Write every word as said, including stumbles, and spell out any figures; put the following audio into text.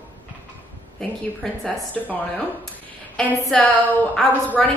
Thank you, Princess Stefano. And so I was running